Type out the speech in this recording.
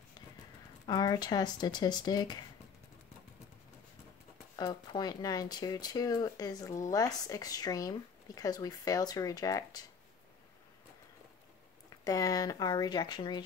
Our test statistic of 0.922 is less extreme because we fail to reject than our rejection region.